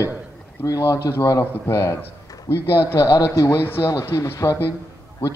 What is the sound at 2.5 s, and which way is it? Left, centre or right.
Speech, left.